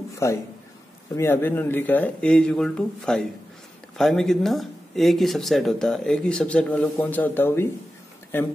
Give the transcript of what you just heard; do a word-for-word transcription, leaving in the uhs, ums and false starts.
Five. अब यहाँ पे इन्होंने लिखा है A is equal to five. Five में कितना एक ही सबसेट होता है, एक ही सबसेट मतलब कौन सा होता है वो भी। एम।